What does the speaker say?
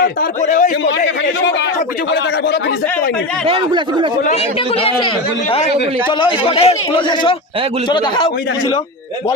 তারপরে ওই সবকিছু করে থাকার পরও পুলিশ দেখতে পাইনি। হ্যাঁ, চলো স্পটে ক্লোজ এসো, চলো দেখাও কি ছিল।